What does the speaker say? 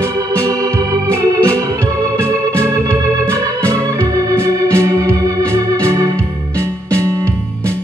(no speech)